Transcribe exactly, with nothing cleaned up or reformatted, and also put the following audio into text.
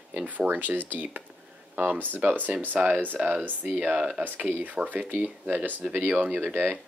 and four inches deep. Um, this is about the same size as the uh, S K E four fifty that I just did a video on the other day.